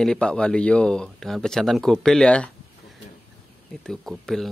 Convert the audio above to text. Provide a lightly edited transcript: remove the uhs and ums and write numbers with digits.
Milik Pak Waluyo dengan pejantan gobel ya. Itu gobel.